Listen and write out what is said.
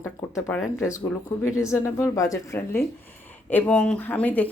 করতে পারেন। ড্রেসগুলো খুবই reasonable, budget friendly এবং আমি দেখে।